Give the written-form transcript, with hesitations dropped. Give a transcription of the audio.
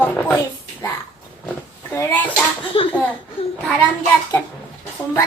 먹고 있어. 그래서 그 다람쥐한테 본받.